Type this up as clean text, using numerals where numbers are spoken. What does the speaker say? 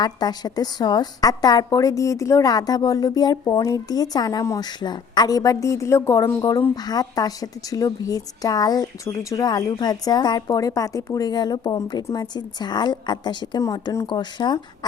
আর তার সাথে সস। আর তারপরে দিয়ে দিল রাধা বল্লভী আর পনির দিয়ে চানা মশলা। আর এবার দিয়ে দিল গরম গরম ভাত, তার সাথে ছিল ভেজ ডাল, ঝুরো ঝুরো আলু ভাজা। তারপরে পাতে পড়ে গেল পমফ্রেট মাছের ঝাল আর তার সাথে মটন কষা। আর